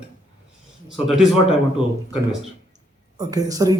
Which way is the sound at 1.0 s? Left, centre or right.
Centre.